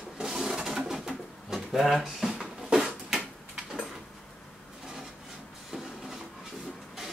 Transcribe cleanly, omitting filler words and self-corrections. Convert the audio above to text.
Like that.